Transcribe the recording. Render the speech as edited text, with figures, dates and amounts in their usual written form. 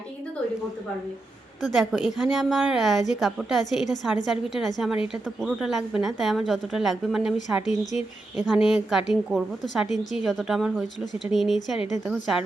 কিন্তু তৈরি করতে পারবে। তো দেখো এখানে আমার যে কাপড়টা আছে এটা 4.5 মিটার আছে। আমার এটা তো পুরোটা লাগবে না, তাই আমার যতটা লাগবে, মানে আমি 60 ইঞ্চির এখানে কাটিং করব। তো 60 ইঞ্চি যতটা আমার হয়েছিল সেটা নিয়ে নিয়েছি। আর এটা দেখো 4